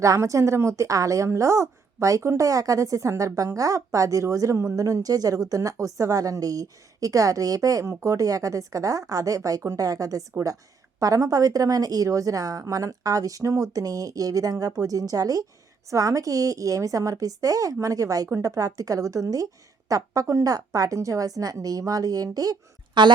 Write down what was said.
రామచంద్రమూర్తి ఆలయంలో వైకుంఠ ఏకాదశి సందర్భంగా 10 రోజుల ముందు నుంచే జరుగుతున్న ఉత్సవాలండి. ఇక రేపే ముక్కోటి ఏకాదశి కదా, అదే వైకుంఠ ఏకాదశి కూడా. పరమ పవిత్రమైన ఈ రోజున మనం ఆ విష్ణుమూర్తిని ఏ విధంగా పూజించాలి, స్వామికి ఏమి సమర్పిస్తే మనకి వైకుంఠ ప్రాప్తి కలుగుతుంది, తప్పకుండా పాటించవలసిన నియమాలు ఏంటి,